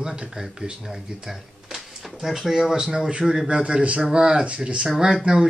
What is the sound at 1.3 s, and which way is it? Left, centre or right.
Speech, centre.